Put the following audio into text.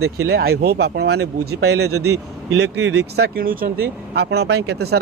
ଦେଖିଲେ, I Hope ଆପଣମାନେ ବୁଝିପାରିଲେ, ଯଦି ଇଲେକ୍ଟ୍ରିକ୍ ରିକ୍ସା କିଣୁଛନ୍ତି ଆପଣଙ୍କ ପାଇଁ କେତେ ସାରା।